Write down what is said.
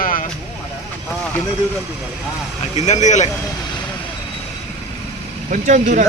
కింద దిగుదాం, కింద దిగాలి. కొంచెం దూరం.